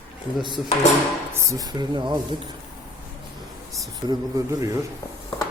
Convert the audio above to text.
Burada sıfırını aldık. Sıfırı burada duruyor.